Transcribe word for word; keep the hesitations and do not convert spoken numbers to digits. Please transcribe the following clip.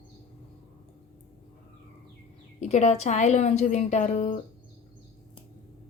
ఇక్కడ ఛాయ్లో నుంచి తింటారు.